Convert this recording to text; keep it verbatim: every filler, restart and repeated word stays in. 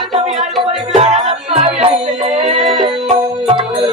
யாரு போறீங்களா? பாவி ஆயிட்டே.